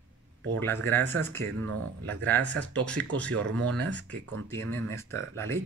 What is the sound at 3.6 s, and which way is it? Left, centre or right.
Speech, right.